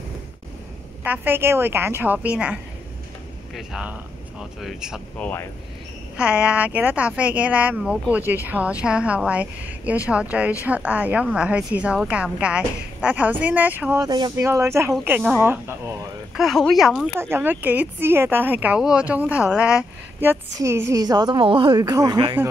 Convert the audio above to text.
搭飛機會揀坐邊啊？機慘，坐最出嗰位。係啊，記得搭飛機呢，唔好顧住坐窗口位，要坐最出啊！如果唔係去廁所好尷尬。但係頭先呢，坐我哋入邊個女仔好勁啊，飲得喎佢。佢好飲得，飲咗幾支嘢，但係9個鐘頭呢，一次廁所都冇去過。而家應該。